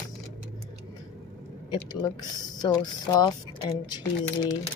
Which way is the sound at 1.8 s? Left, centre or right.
Centre.